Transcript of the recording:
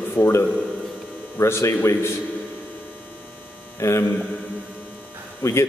Forward to the rest of 8 weeks. And we get